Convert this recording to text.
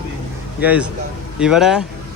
Guys ഇവിടെ.